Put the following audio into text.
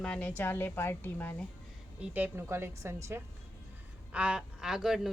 ને ચાલે પાર્ટીમાં ને એ ટાઈપનું કલેક્શન છે. આ આગળનું.